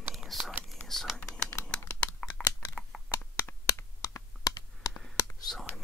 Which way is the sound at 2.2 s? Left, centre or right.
Left.